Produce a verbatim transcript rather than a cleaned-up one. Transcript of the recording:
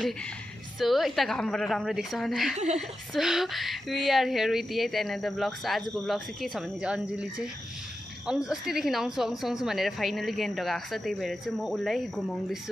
सो यता घामबाट राम्रो देख्छ भने। So we are here with yet another vlog. आजको ब्लग चाहिँ के छ भने चाहिँ, अञ्जली चाहिँ आउँछु, अस्तिदेखि आउँछु आउँछु आउँछु भनेर फाइनली गान्तोक आएको छ। त्यही भएर चाहिँ म उसलाई घुमाउँदैछु।